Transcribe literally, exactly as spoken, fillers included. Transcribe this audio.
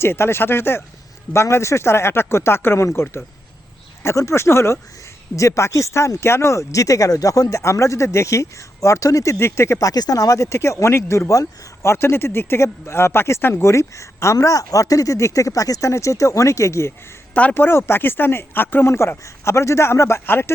তাহলে সাথে সাথে বাংলাদেশে তারা অ্যাটাক করতো, আক্রমণ করতো। এখন প্রশ্ন হলো যে পাকিস্তান কেন জিতে গেল? যখন আমরা যদি দেখি অর্থনীতির দিক থেকে পাকিস্তান আমাদের থেকে অনেক দুর্বল, অর্থনীতির দিক থেকে পাকিস্তান গরিব, আমরা অর্থনীতির দিক থেকে পাকিস্তানের চাইতে অনেক এগিয়ে, তারপরেও পাকিস্তানে আক্রমণ করা। আবার যদি আমরা আরেকটা।